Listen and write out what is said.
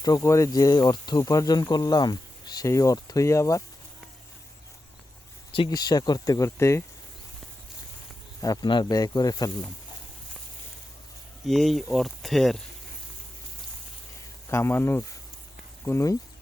করে যে অর্থ উপার্জন করলাম, সেই অর্থই আবার চিকিৎসা করতে করতে আপনার ব্যয় করে ফেললাম। এই অর্থের কামানোর কোনোই।